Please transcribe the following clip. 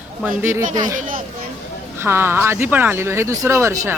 मंदिर इथे. हा, आधी पण आलेलो, हे दुसरं वर्ष आहे.